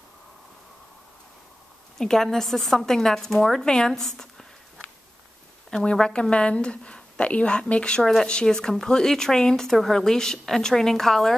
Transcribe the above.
Again, this is something that's more advanced, and we recommend that you make sure that she is completely trained through her leash and training collar.